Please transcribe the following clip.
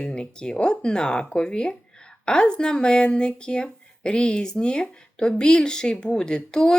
Чисельники однакові, а знаменники різні, то більший буде той,